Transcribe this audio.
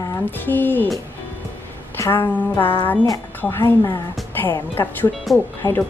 ำที่ทางร้านเนี่ยเขาให้มาแถมกับชุดปลูกไฮโดร